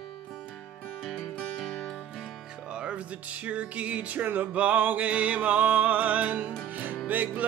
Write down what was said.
Carve the turkey, turn the ball game on. Make